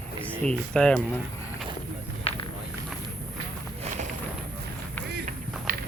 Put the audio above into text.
4 แต้มนะ